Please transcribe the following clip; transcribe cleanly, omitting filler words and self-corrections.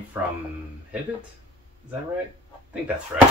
From Hibbett? Is that right? I think that's right.